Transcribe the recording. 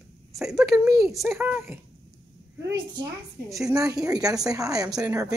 Say, look at me. Say hi. Where's Jasmine? She's not here. You got to say hi. I'm sending her a video.